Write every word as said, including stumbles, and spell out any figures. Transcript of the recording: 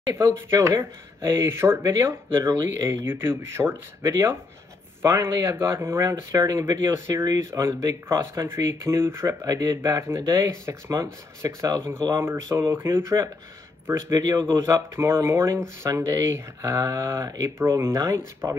Hey folks, Joe here. A short video, literally a YouTube Shorts video. Finally, I've gotten around to starting a video series on the big cross-country canoe trip I did back in the day. Six months, six thousand kilometer solo canoe trip. First video goes up tomorrow morning, Sunday, uh, April ninth, probably.